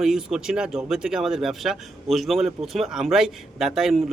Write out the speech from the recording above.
Use করছি না। যবে থেকে আমাদের ব্যবসা ওয়েস্টবেঙ্গলে প্রথমে আমরাই দাতাইন।